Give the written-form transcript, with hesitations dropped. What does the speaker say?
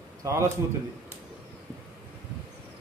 చాలా స్మూత్ ఉంది.